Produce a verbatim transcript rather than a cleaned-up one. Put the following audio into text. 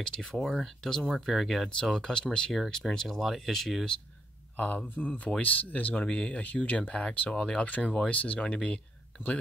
sixty-four doesn't work very good. So customers here are experiencing a lot of issues. Uh, voice is gonna be a huge impact. So all the upstream voice is going to be completely